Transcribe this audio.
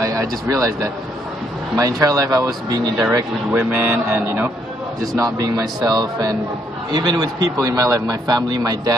I just realized that my entire life I was being indirect with women and, you know, just not being myself, and even with people in my life, my family, my dad.